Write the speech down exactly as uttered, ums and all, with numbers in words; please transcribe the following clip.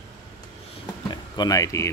Con này thì.